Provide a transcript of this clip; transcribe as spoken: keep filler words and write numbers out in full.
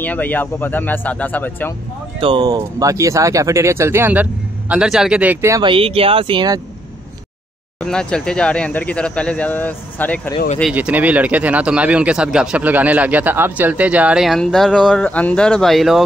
है भैया, आपको पता है मैं सादा सा बच्चा हूँ। तो बाकी ये सारा कैफेटेरिया, चलते हैं अंदर, अंदर चल के देखते हैं भाई क्या सीन है। अपना चलते जा रहे हैं अंदर की तरफ। पहले ज़्यादा सारे खड़े हो गए थे जितने भी लड़के थे ना, तो मैं भी उनके साथ गपशप लगाने लग गया था। अब चलते जा रहे हैं अंदर और अंदर भाई लोग।